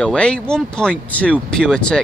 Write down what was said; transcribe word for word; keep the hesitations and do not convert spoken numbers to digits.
oh eight, one point two PureTech.